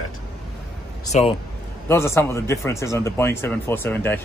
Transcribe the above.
So those are some of the differences on the Boeing 747-